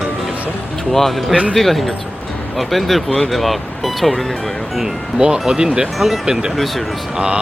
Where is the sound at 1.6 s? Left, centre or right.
Centre.